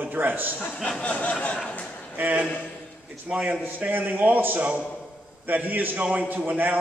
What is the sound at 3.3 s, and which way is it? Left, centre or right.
A man's voice, right.